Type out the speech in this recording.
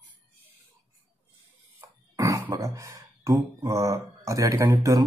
बघा, टू, आता या ठिकाणी टर्म.